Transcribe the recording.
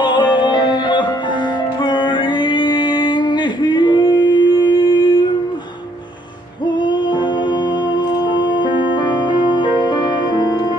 Bring him home.